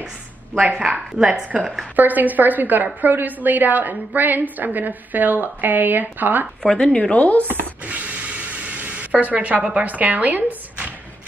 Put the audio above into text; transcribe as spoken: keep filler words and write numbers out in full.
Life hack. Let's cook. First things first, we've got our produce laid out and rinsed. I'm gonna fill a pot for the noodles. First, we're gonna chop up our scallions.